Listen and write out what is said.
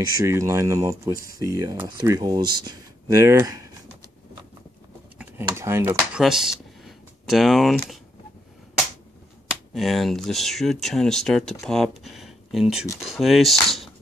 Make sure you line them up with the three holes there and kind of press down, and this should kind of start to pop into place.